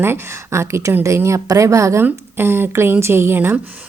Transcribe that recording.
ആക്കിയിട്ടുണ്ട്. ഇനി അപ്പുറേ ഭാഗം ക്ലീൻ ചെയ്യണം.